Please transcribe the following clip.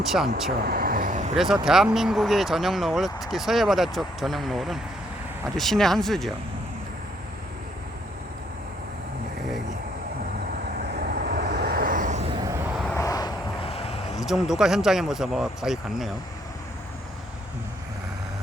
않죠. 예, 그래서 대한민국의 저녁 노을, 특히 서해바다 쪽 저녁 노을은 아주 신의 한 수죠. 여기. 이 정도가 현장의 모습 거의 같네요.